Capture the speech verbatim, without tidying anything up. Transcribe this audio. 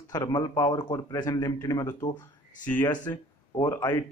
Thermal power corporation limited में दोस्तों C S और आई।